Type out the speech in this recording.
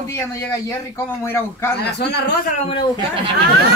Un día no llega Jerry, ¿cómo vamos a ir a buscarlo? A la zona rosa lo vamos a ir a buscar.